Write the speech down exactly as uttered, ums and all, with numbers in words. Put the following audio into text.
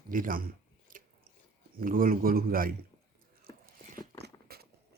দিলাম, গোল গোল ঘুরাই।